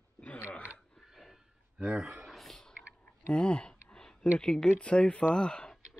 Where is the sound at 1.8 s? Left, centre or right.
Centre.